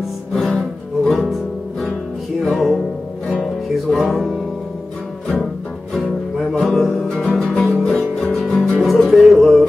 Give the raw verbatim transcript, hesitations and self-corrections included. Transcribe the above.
Oh God, he know he's one. My mother was a tailor.